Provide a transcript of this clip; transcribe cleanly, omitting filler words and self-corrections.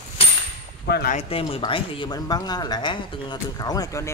Quay lại T17 thì giờ mình bắn lẻ từng khẩu này cho anh em.